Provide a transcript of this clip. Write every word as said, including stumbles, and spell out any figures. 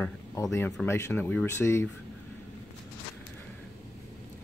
All the information that we receive.